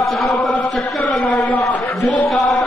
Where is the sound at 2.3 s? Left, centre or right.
Centre.